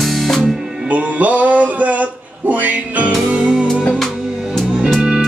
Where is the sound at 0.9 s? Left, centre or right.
Right.